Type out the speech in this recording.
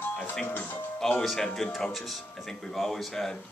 I think we've always had good coaches. I think we've always had